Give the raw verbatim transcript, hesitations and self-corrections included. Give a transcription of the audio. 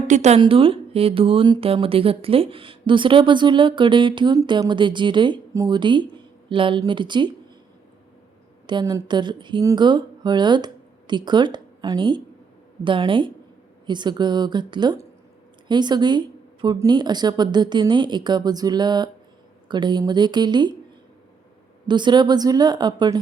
वाटी तांदूळ हे धुवून त्यामध्ये घातले. दुसऱ्या बाजूला कढई ठेवून त्यामध्ये जिरे, मोहरी, लाल मिरची, त्यानंतर हिंग, हळद, तिखट आणि दाणे हे सगळं घातलं. हे सगळी फोडणी अशा पद्धतीने एका बाजूला कढईमध्ये केली. दुसऱ्या बाजूला आपण.